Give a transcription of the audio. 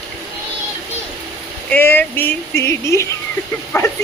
ABCD. પછી.